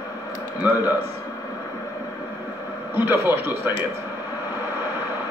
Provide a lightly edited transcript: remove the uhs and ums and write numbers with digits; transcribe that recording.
Mölders. Guter Vorstoß da jetzt.